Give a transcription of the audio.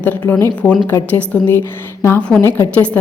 నిద్రలోనే phone cut చేస్తుంది. నా ఫోనే కట్ చేస్తారు.